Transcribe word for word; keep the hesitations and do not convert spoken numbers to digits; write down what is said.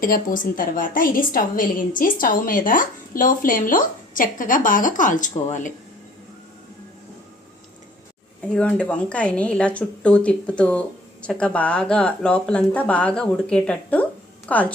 గా పూసిన తర్వాత ఇది స్టవ్ వెలిగించి స్టవ్ మీద లో ఫ్లేమ్లో చక్కగా బాగా కాల్చుకోవాలి. ఇదిగోండి, వంకాయని ఇలా చుట్టూ తిప్పుతూ చక్కగా బాగా లోపలంతా బాగా ఉడికేటట్టు కాల్చు.